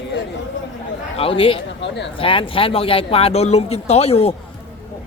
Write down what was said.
เอานี้ แทนบอกใหญ่กว่าโดนลุมกินโต๊ะอยู่